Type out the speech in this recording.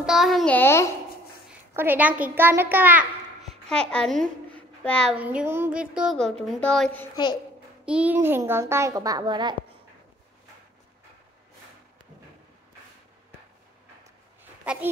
Tôi không nhỉ? Có thể đăng ký kênh đó các bạn. Hãy ấn vào những video của chúng tôi. Hãy in hình ngón tay của bạn vào đây. Bạn.